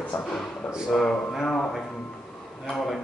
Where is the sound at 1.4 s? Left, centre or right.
Centre.